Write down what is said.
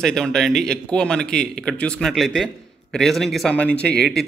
అయితే ఉంటాయండి. ఎక్కువ మనకి ఇక్కడ చూసుకున్నట్లయితే రీజనింగ్కి సంబంధించి 80.